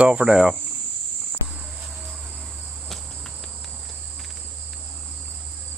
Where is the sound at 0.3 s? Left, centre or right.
Centre.